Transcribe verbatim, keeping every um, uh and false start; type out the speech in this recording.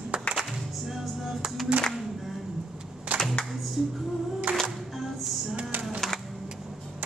Sells love to another man. It's too cold outside.